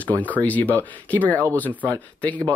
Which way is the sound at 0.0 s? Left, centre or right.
Left.